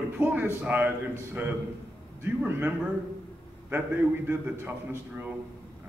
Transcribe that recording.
He pulled me aside and said, "Do you remember that day we did the toughness drill?"